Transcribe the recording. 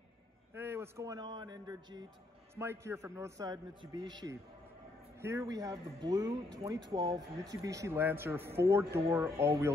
Hey, what's going on, Inderjeet? It's Mike here from Northside Mitsubishi. Here we have the blue 2012 Mitsubishi Lancer 4-door all-wheel